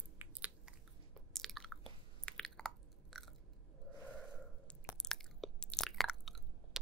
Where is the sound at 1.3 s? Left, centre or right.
Centre.